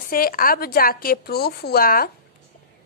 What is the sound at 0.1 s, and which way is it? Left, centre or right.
A woman's voice, left.